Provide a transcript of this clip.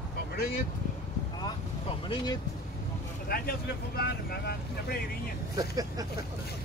Kommer det inget? Ja. Kommer det inget? Jag tänkte jag skulle få värme, men det blir inget.